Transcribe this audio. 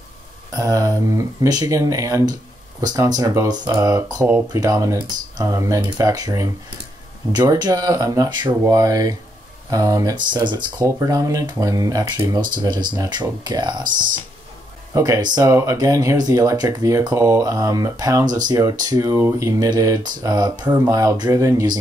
Michigan and Wisconsin are both coal predominant manufacturing. Georgia, I'm not sure why it says it's coal predominant when actually most of it is natural gas. Okay, so again, here's the electric vehicle, pounds of CO2 emitted per mile driven using